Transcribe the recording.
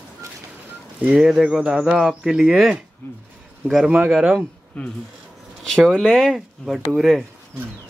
ये देखो दादा आपके लिए गर्मा गर्म छोले भटूरे।